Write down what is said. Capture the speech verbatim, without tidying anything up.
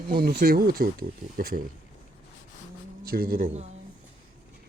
Ну, ну це його оце от, от, кафе. От. Через дорогу. Знаю.